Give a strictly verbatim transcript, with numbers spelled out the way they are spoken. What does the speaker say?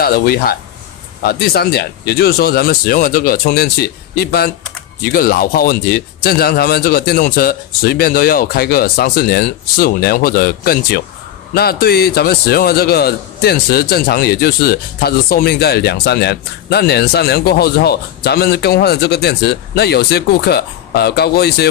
大的危害。啊，第三点，也就是说咱们使用的这个充电器，一般一个老化问题，正常咱们这个电动车随便都要开个三四年、四五年或者更久。那对于咱们使用的这个电池，正常也就是它的寿命在两三年。那两三年过后之后，咱们更换的这个电池，那有些顾客呃，高过一些。